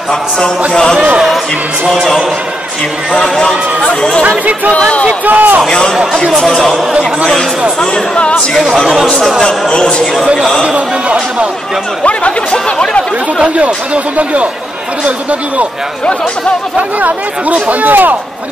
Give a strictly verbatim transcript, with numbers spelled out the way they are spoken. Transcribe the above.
박성현, 김서정, 김하현 선수. 삼십 초, 삼십 초. 박성현, 김서정, 김하현 선수 지금 바로 시상장으로 오시기 바랍니다. 머리 바뀌면 손, 머리 바뀌면 왼손 당겨. 상대방 손 당겨. 상대방 왼손 당기고. 그렇죠. 형님, 안에 무릎 반대.